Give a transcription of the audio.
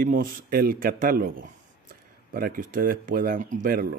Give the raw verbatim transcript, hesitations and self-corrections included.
El catálogo para que ustedes puedan verlo.